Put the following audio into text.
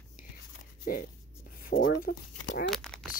Is it for the front?